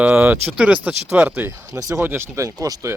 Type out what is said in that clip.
404 на сьогоднішній день коштує.